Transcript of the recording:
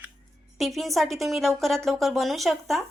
टिफिनसाठी तुम्ही लवकरात लवकर बनवू शकता.